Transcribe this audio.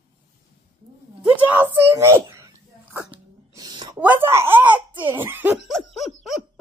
Did y'all see me? Was I acting?